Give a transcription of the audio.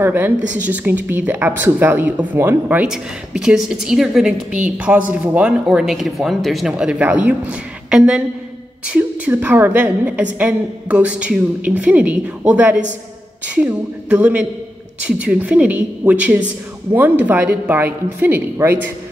Of n, this is just going to be the absolute value of 1, right? Because it's either going to be positive 1 or negative 1, there's no other value. And then 2 to the power of n, as n goes to infinity, well, that is 2, the limit 2 to infinity, which is 1 divided by infinity, right?